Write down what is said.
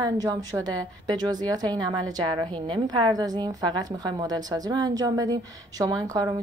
انجام شده. به جزئیات این عمل جراحی نمی‌پردازیم، فقط می‌خوایم مدل سازی رو انجام بدیم. شما این کار رو.